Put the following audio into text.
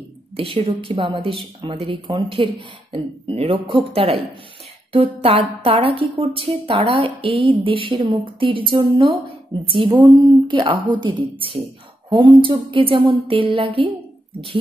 দেশের রক্ষী বা আমাদের এই কণ্ঠের রক্ষক তারাই। তো তারা কি করছে? তারা এই দেশের মুক্তির জন্য জীবনকে আহুতি দিচ্ছে। হোমযজ্ঞে যেমন তেল লাগে, ঘি।